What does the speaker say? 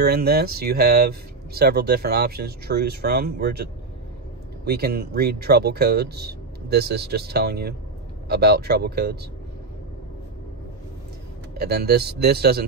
In this, you have several different options to choose from. We can read trouble codes. This is just telling you about trouble codes. And then this doesn't